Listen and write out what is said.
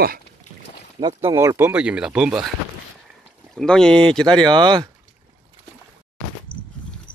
낙동 오늘 범벅입니다. 범벅. 운동이 기다려.